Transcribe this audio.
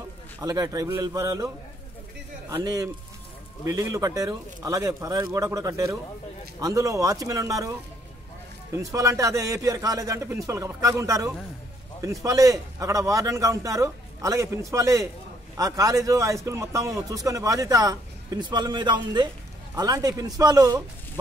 అలాగే ట్రైబల్ వెల్ఫేర్లు అన్ని బిల్డింగ్లు కట్టారు. అలాగే ఫరారీ గోడ కూడా కట్టారు. అందులో వాచ్మెన్ ఉన్నారు. ప్రిన్సిపాల్ అంటే అదే ఏపీఆర్ కాలేజ్ అంటే ప్రిన్సిపాల్ పక్కాగా ఉంటారు. ప్రిన్సిపాలే అక్కడ వార్డెన్గా ఉంటున్నారు. అలాగే ప్రిన్సిపాలే ఆ college high school మొత్తం చూసుకునే బాధ్యత ప్రిన్సిపాల్ మీద ఉంది. అలాంటి ప్రిన్సిపాల్.